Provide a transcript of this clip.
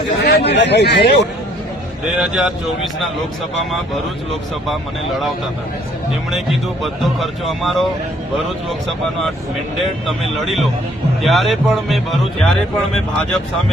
2024ના લોકસભામાં ભરૂચ લોકસભા મને લડાવતા હતા. એમણે કીધું, બધો ખર્ચો અમારો, ભરૂચ લોકસભાનો આ મેન્ડેટ તમે લડી લો. ત્યારે પણ મેં ભાજપ સામે.